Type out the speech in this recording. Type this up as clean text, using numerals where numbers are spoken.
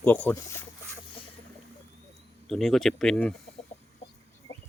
กลัวคน ตัวนี้ก็จะเป็น